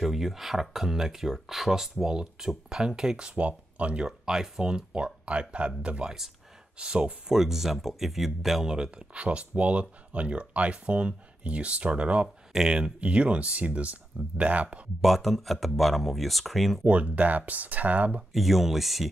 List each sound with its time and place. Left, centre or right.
0.0 s speech: centre; by 7.2 s right
7.2 s speech: centre
8.7 s speech: centre
15.0 s speech: centre
16.8 s speech: right
18.3 s speech: centre